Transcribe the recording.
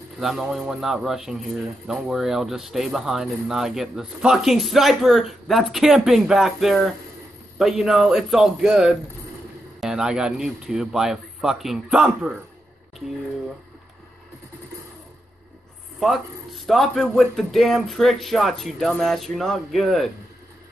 Because I'm the only one not rushing here. Don't worry, I'll just stay behind and not get this fucking sniper that's camping back there. But you know, it's all good. And I got noob tube by a fucking thumper. Fuck you. Fuck, stop it with the damn trick shots, you dumbass. You're not good.